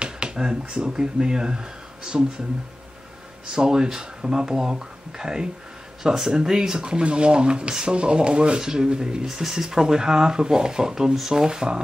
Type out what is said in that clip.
because it'll give me something solid for my blog. Okay, so that's it. And these are coming along. I've still got a lot of work to do with these. This is probably half of what I've got done so far.